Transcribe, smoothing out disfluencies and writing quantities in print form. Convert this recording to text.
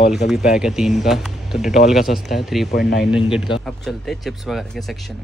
Dettol का भी pack है 3 का, तो डेटॉल का सस्ता है 3.9 रिंगिट का। अब चलते हैं चिप्स वगैरह के सेक्शन में।